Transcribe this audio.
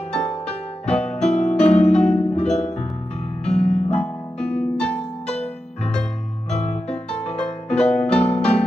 (no speech)